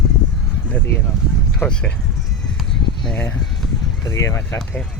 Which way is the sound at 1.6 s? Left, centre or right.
Centre.